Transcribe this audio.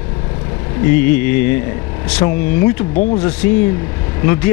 E são muito bons assim no dia.